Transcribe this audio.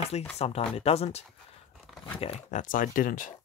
Sometimes it doesn't. Okay, that side didn't.